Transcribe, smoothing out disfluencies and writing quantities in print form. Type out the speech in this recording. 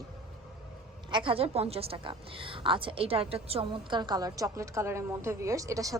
1050 টাকা। আচ্ছা, এটা একটা চমৎকার কালার, চকলেট কালারের মধ্যে ভিউয়ার্স। এটার সাথে।